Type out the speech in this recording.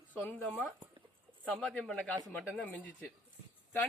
சொந்தமாக சம்பாத்தியம் பண்ண காசு மட்டும்தான் மிஞ்சிச்சு.